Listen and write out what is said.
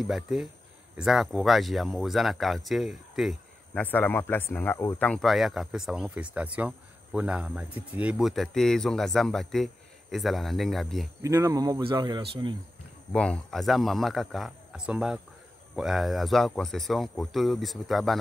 Te, ezaka courage ya oza na quartier te, nasala mwa place na nga oyo. Ntango mpe ayaka, apesa bango félicitation mpona matiti ye ebota te, ezonga zamba te, ezala na ndenge ya bien. Bino na mama boza relation nini? Bon, aza mama kaka asomba, azwa concession kote oyo, biso mpe toya bana.